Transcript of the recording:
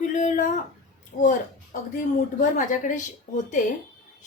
किलोला वर अगदी मूठभर माझ्याकडे होते.